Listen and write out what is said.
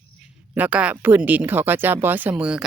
แล้วก็พื้นดินเขาก็จะบ่เสมอกัน